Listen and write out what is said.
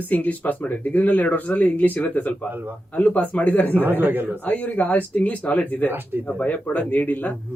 English pass ಮಾಡಿ, ಡಿಗ್ರಿನಲ್ಲಿ 2 ವರ್ಷದಲ್ಲಿ English ಇರುತ್ತೆ ಸ್ವಲ್ಪ. ಅಲ್ವಾ? ಅಲ್ಲೂ ಪಾಸ್ ಮಾಡಿದ್ದಾರೆ ಅಂದ್ರೆ ಸಹಜವಾಗಿ ಅಲ್ವಾ ಸರ್? ಇವ್ರಿಗೆ ಅಷ್ಟು ಇಂಗ್ಲಿಷ್ ನಾಲೆಡ್ಜ್ ಇದೆ. ಅಷ್ಟಿದೆ. ಭಯ ಪಡೋದ್ ನೀಡಿಲ್ಲ.